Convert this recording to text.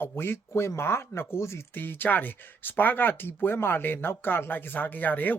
အဝေးကွင်းမှာ2ဂိုးစီသရေကျတယ်။စပါးကဒီပွဲမှာလည်းနောက်ကလိုက်ကစားခဲ့ရတယ်။